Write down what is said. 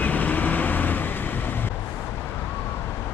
(no speech)